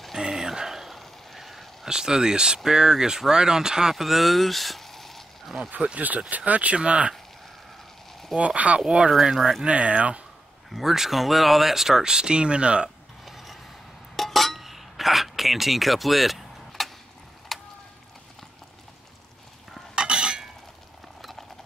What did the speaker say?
And let's throw the asparagus right on top of those. I'm going to put just a touch of my hot water in right now. And we're just going to let all that start steaming up. Ha! Canteen cup lid.